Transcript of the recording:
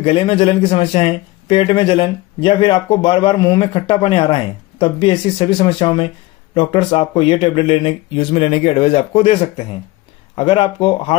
गले में जलन की समस्या है, पेट में जलन या फिर आपको बार बार मुंह में खट्टा पानी आ रहा है, तब भी ऐसी सभी समस्याओं में डॉक्टर्स आपको ये टेबलेट यूज में लेने की एडवाइस आपको दे सकते हैं। अगर आपको हार्ट